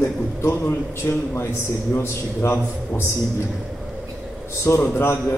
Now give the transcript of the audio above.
Cu tonul cel mai serios și grav posibil: Soro dragă,